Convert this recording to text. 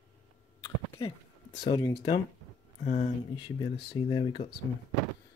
Okay, soldering's done. You should be able to see there we've got some